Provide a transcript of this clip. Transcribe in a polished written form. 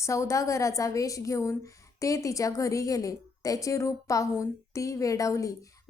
सौदागराचा वेष घेऊन ते तिच्या घरी गेले. त्याचे रूप पाहून ती वेडावली.